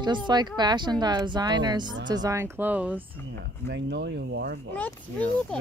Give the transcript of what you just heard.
Just like fashion designers design clothes. Yeah, Magnolia Warbler. You know,